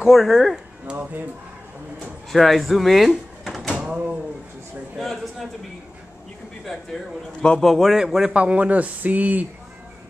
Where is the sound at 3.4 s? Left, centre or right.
Centre.